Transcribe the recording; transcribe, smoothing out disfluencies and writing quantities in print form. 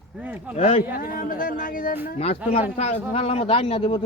এই মাছ তোমার সালাম দাই না দেবো।